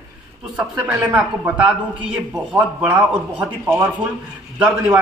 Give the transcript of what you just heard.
तो सबसे पहले मैं आपको बता दूं कि ये बहुत बड़ा और बहुत ही पावरफुल दर्द निवारक।